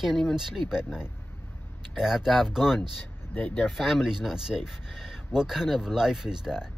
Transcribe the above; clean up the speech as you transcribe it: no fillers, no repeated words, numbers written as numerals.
Can't even sleep at night. They have to have guns. Their family's not safe. What kind of life is that?